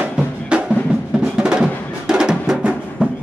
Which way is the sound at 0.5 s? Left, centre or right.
Centre.